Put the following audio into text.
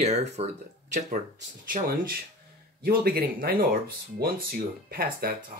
Here for the Chetworth challenge, you will be getting 9 orbs once you pass that